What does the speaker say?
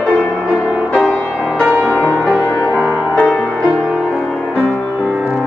(no speech)